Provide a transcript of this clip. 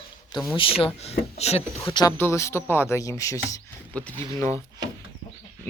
Тому що ще хоча б до листопада їм щось потрібно.